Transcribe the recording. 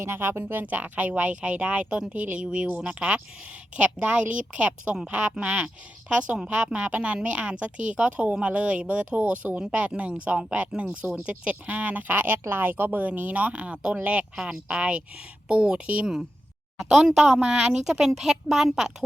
นะคะ เพื่อนๆจะใครไวใครได้ต้นที่รีวิวนะคะ แคปได้รีบแคปส่งภาพมา ถ้าส่งภาพมาป้านันไม่อ่านสักทีก็โทรมาเลย เบอร์โทร 0812810775 นะคะ add ไลน์ก็เบอร์นี้เนาะต้นแรกผ่านไป ปู่ทิม ต้นต่อมาอันนี้จะเป็นเพชรบ้านปะ